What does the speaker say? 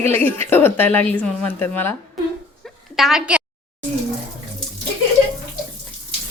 लगे इकडं होताय लागलीस म्हणून म्हणतात मला. टाक्या.